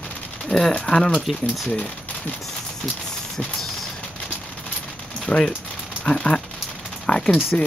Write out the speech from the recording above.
I don't know if you can see it. It's right. I can see